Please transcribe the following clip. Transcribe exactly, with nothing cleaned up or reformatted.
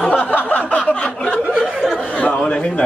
啊，我哋兄弟。